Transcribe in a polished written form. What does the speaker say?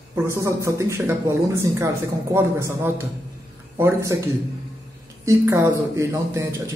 O professor só tem que chegar para o aluno assim: cara, você concorda com essa nota? Olha isso aqui. E caso ele não tenha